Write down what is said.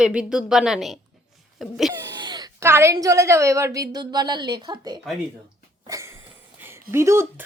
বিদ্যুৎ বানানে কারেন্ট চলে যাবে এবার বিদ্যুৎ বানান লেখাতে। হয়নি তো। বিদ্যুৎ।